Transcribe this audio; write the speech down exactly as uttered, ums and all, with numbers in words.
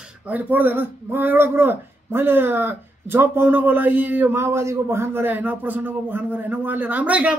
होइन, पर्दैन। म एउटा कुरो, मैले जब पाउनको लागि यो माओवादीको बखान गरे होइन, प्रचण्डको बखान गरे होइन, उहाँले राम्रै काम।